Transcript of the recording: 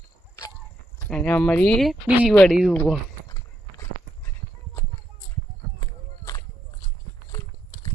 અને અમારી બીજી વાડી જુઓ.